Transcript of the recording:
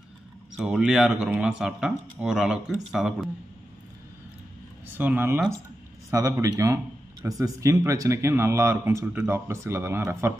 So ஒல்லியாக இருக்கிறவங்களாம் சாப்பிட்டா ஓரளவுக்கு சதை பிடிக்கும். ஸோ நல்லா சதை பிடிக்கும். ப்ளஸ் ஸ்கின் பிரச்சனைக்கும் நல்லா இருக்கும்னு சொல்லிட்டு டாக்டர்ஸ் இதெல்லாம் ரெஃபர்.